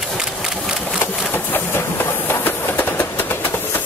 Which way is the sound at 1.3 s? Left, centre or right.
Left.